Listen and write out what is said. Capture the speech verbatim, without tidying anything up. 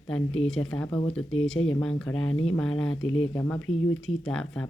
ตันเตชะสาภวตุเตชยมังคลานิมาลาติเลกมภิยุทิตาสัพ